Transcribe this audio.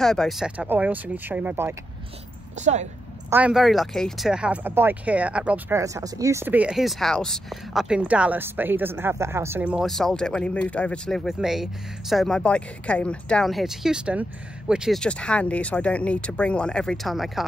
Turbo setup. Oh, I also need to show you my bike. So I am very lucky to have a bike here at Rob's parents' house. It used to be at his house up in Dallas, but he doesn't have that house anymore. Sold it when he moved over to live with me. So my bike came down here to Houston, which is just handy, so I don't need to bring one every time I come.